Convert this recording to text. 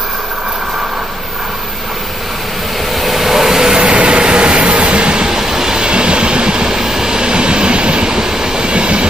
(no speech)